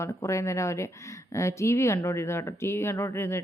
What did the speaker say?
കുറേ നേരം അവർ TV കണ്ടുകൊണ്ടിരുന്നു കേട്ടോ. TV കണ്ടുകൊണ്ടിരുന്നിട്ട്.